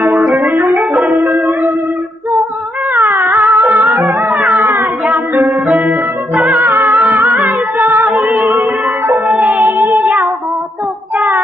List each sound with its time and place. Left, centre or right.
0.2 s music: centre
0.7 s music: centre
2.9 s cat: right
3.3 s music: right
4.0 s music: centre
4.6 s cat: right
5.4 s music: centre
7.0 s music: right